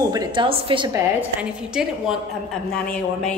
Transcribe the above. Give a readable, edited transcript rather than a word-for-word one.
But it does fit a bed, and if you didn't want a nanny or a maid